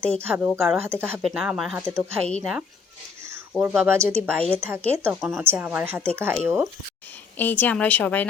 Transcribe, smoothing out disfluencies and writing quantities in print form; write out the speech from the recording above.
খাবে, ও কারো হাতে খাবে না, আমার হাতে তো খাই না। ওর বাবা যদি বাইরে থাকে তখন হচ্ছে আমার হাতে খায় ও। এই যে আমরা সবাই।